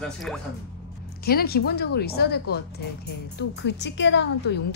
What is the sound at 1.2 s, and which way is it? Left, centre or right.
A woman's voice, left.